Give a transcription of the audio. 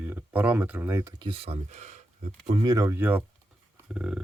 Параметри в неї такі самі. Поміряв я.